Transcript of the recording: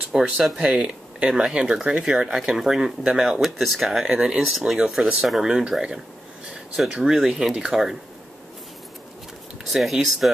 or Supay in my hand or graveyard, I can bring them out with this guy and then instantly go for the Sun or Moon Dragon. So it's really handy card. So yeah, he's the